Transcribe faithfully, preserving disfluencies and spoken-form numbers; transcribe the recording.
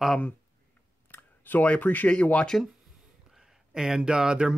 Um, so I appreciate you watching, and uh, there